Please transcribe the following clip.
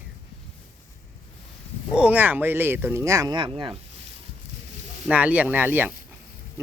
โอ้ งามเว้ย เล่ตัวนี้งามงามงาม น่าเลี้ยง น่าเลี้ยง